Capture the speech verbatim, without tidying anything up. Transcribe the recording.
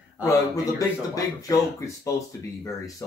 Right. Where the Um, and you're a soap opera big the big fan. joke is supposed to be very